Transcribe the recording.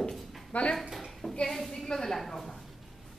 ¿Vale? ¿Qué es el ciclo de las rocas?